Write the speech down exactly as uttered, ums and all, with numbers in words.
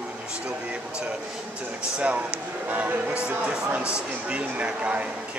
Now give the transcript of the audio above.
and you still be able to, to excel. Um, what's the difference in being that guy and